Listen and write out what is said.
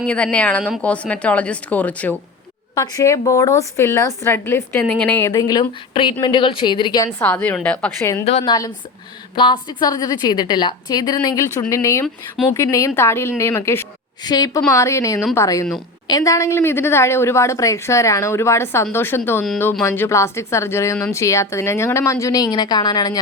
തന്നെയാണെന്നും കോസ്മെറ്റോളജിസ്റ്റ് കുറിച്ചു. പക്ഷേ Botox, fillers, thread lift എന്നിങ്ങനെ ഏതെങ്കിലും ട്രീറ്റ്മെൻറ്റുകൾ ചെയ്തിരിക്കാൻ സാധ്യതയുണ്ട്. പക്ഷേ എന്ത് വന്നാലും പ്ലാസ്റ്റിക് സർജറി ചെയ്തിട്ടില്ല. ചെയ്തിരുന്നെങ്കിൽ ചുണ്ടിൻ്റെയും മൂക്കിൻ്റെയും താടിയെല്ലിൻ്റെയും ഒക്കെ ഷേപ്പ് മാറിയേനെന്നും പറയുന്നു. എന്താണെങ്കിലും ഇതിന് താഴെ ഒരുപാട് പ്രേക്ഷകരാണ്. ഒരുപാട് സന്തോഷം തോന്നുന്നു മഞ്ജു പ്ലാസ്റ്റിക് സർജറി ഒന്നും ചെയ്യാത്തതിന്. ഞങ്ങളുടെ മഞ്ജുവിനെ ഇങ്ങനെ കാണാനാണ്.